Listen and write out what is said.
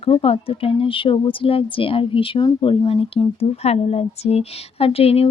কতটাই না সবুজ লাগছে আর ভীষণ পরিমাণে কিন্তু ভালো লাগছে। আর ট্রেনে।